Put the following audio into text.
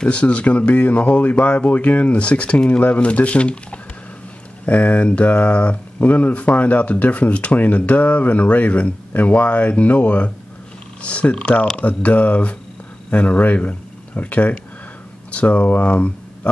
This is going to be in the Holy Bible again, the 1611 edition. And we're going to find out the difference between a dove and a raven and why Noah sent out a dove and a raven. Okay, so.